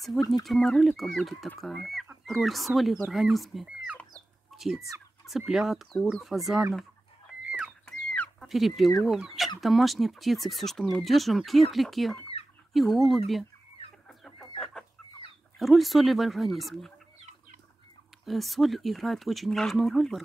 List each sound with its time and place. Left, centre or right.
0.1 s speech: centre
0.5 s speech: centre
3.6 s chicken: centre
4.5 s chicken: centre
5.4 s speech: centre
7.8 s chicken: centre
8.5 s speech: centre
14.0 s chicken: centre
15.6 s speech: centre
18.2 s speech: centre